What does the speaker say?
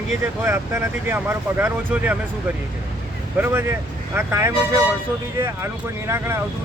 માંગીએ છીએ તોય આપતા નથી કે અમારો પગાર ઓછો છે, અમે શું કરીએ છીએ? બરાબર છે. આ કાયમ છે, વર્ષોથી છે, આનું કોઈ નિરાકરણ આવતું.